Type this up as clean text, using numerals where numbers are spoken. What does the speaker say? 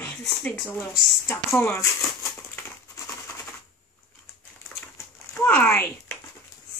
This thing's a little stuck. Hold on. Why?